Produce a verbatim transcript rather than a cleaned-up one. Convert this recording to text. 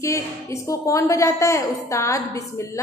इसको कौन बजाता है? उस्ताद बिस्मिल्लाह।